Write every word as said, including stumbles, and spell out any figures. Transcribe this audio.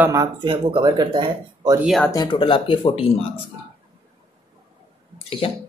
Marks जो है वो कवर करता है और ये आते हैं टोटल आपके फोर्टीन मार्क्स के, ठीक है।